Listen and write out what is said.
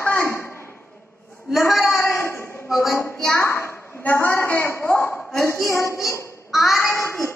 पानी। लहर आ रही थी, पवन क्या लहर है वो हल्की हल्की आ रही थी।